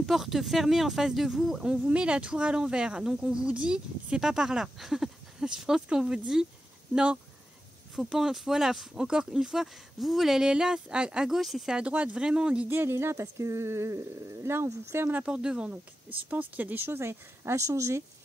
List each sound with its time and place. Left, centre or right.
0.0 s speech: centre
7.9 s speech: centre
11.7 s speech: centre
12.6 s speech: right
15.2 s speech: centre; by 18.0 s right